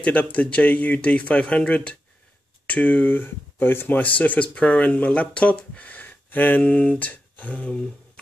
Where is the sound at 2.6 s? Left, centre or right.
Left.